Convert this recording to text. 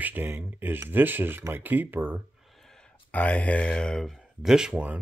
Interesting is this is my keeper. I have this one.